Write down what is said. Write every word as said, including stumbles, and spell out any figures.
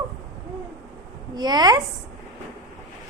Yes.